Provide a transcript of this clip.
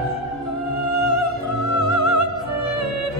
(no speech)